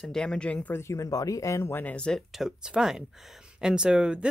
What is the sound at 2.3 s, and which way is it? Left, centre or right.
Speech, centre.